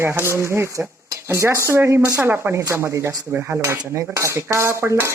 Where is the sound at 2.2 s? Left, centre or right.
Right.